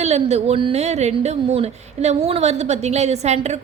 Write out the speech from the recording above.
1 2 3, இந்த 3 வருது பார்த்தீங்களா? இது சென்டர்.